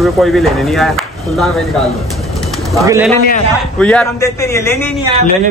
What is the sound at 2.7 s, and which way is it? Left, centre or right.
Speech, centre.